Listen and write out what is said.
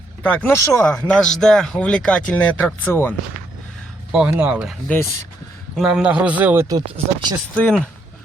Так, ну що, нас жде увлекательный атракціон. Погнали. Десь нам нагрузили тут запчастин.